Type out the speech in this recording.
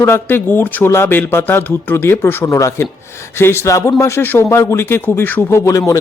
রাখতে গুড়, ছোলা, বেলপাতা, ধূত্র দিয়ে প্রসন্ন রাখেন। সেই শ্রাবণ মাসের সোমবারগুলিকে খুবই শুভ বলে মনে।